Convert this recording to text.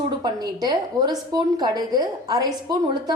சூடு பண்ணிட்டு 1 ஸ்பூன் கடுகு, அரை ஸ்பூன் உளுத்தம்.